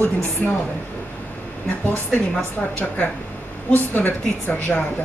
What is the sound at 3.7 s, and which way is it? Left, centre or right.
A woman's voice, left.